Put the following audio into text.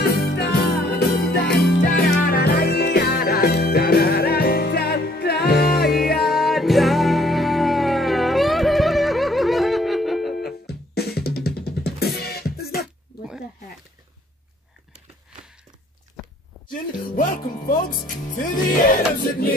What the heck? Welcome, folks, to the Adams.